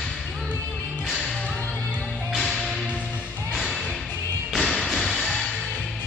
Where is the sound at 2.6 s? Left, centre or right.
Centre.